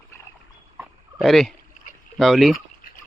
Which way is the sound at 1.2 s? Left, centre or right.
Centre.